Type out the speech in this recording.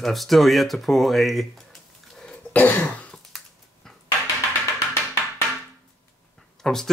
I've still yet to pull a I'm still